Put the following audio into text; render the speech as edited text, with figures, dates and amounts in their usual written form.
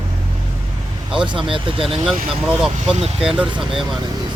ആ ഒരു സമയത്ത് ജനങ്ങൾ നമ്മളോടൊപ്പം നിൽക്കേണ്ട ഒരു സമയമാണ് ഈ.